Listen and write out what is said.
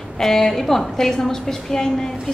Λοιπόν, θέλεις να μας πεις ποιες